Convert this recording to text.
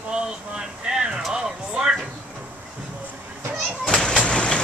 Falls, Montana. All aboard.